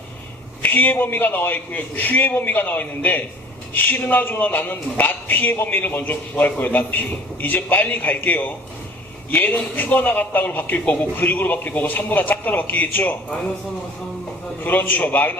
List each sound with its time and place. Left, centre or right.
0.6 s a man's voice: left
14.6 s speech: left